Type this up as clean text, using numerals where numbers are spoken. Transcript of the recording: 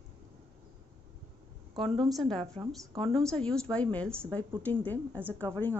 Condoms and diaphragms. Condoms are used by males by putting them as a covering.